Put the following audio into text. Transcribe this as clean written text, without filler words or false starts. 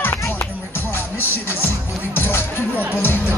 Partner in crime, this shit is equally dope. You won't believe the